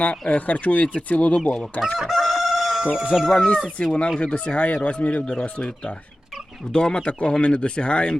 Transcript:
Вона харчується цілодобово, качка. То за 2 місяці вона вже досягає розмірів дорослої птахи. Вдома такого ми не досягаємо.